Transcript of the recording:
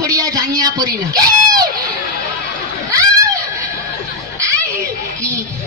পড়িয়া জাঙ্গিয়া পরি না। কি?